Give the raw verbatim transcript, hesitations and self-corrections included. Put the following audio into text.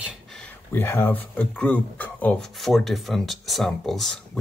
We have a group of four different samples.